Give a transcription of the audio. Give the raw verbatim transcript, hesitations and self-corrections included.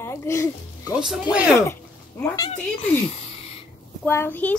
Go somewhere. Watch T V. While he's